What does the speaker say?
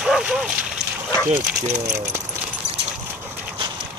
Good girl.